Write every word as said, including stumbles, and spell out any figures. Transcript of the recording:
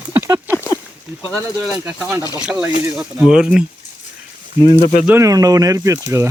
ఇది పొదల్లో చూడడానికి కష్టం అంట, బొక్కల్లో ఇది పోతున్నా. ఓర్ని, నువ్వు ఇంత పెద్దోని ఉండవు, నేర్పించచ్చు కదా.